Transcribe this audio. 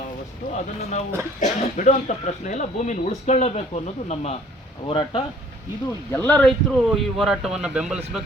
ವಸ್ತು. ಅದನ್ನು ನಾವು ಬಿಡುವಂಥ ಪ್ರಶ್ನೆ ಇಲ್ಲ. ಭೂಮಿನ ಉಳಿಸ್ಕೊಳ್ಳೇಬೇಕು ಅನ್ನೋದು ನಮ್ಮ ಹೋರಾಟ. ಇದು ಎಲ್ಲ ರೈತರು ಈ ಹೋರಾಟವನ್ನು ಬೆಂಬಲಿಸಬೇಕು.